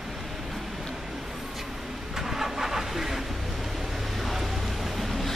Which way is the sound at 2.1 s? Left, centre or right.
Centre.